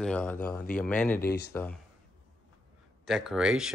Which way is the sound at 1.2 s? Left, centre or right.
Left.